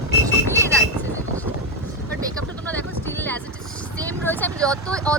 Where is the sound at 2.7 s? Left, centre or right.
Centre.